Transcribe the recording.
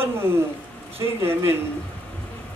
Nu Seinem in.